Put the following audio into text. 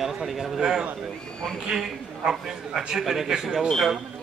उनकी अपने अच्छे तरीके से उसका।